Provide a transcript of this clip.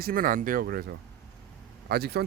시면 안 돼요. 그래서 아직.